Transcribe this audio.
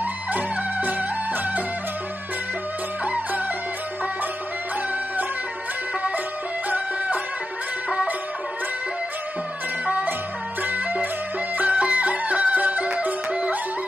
(no speech)